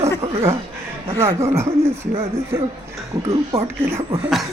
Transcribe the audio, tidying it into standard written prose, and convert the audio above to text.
रागवला म्हणजे शिव्या देतो, कुठून पाठ केला.